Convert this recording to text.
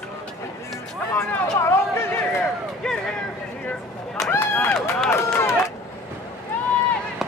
Come on now, get here! Get here! Get here! Nice, nice, nice.